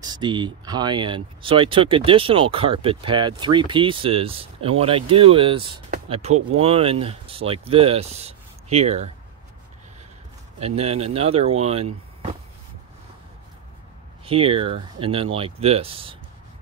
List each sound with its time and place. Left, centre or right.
0.0 s speech: centre
10.6 s speech: right
14.2 s speech: right